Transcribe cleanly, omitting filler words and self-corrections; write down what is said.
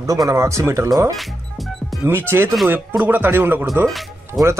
మనం ఆక్సిమీటర్లో మీ చేతులు ఎప్పుడు కూడా తడి ఉండకూడదు. ఒకవేళ.